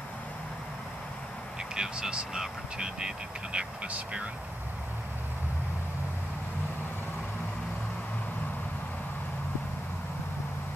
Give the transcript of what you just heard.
It gives us an opportunity to connect with Spirit.